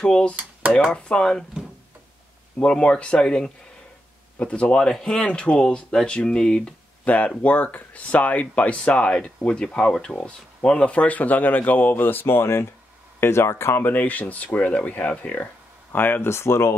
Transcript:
Tools, they are fun, a little more exciting, but there's a lot of hand tools that you need that work side by side with your power tools. One of the first ones I'm going to go over this morning is our combination square that we have here. I have this little